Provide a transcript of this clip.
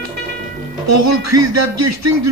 Ogul kyz dep geçdiň.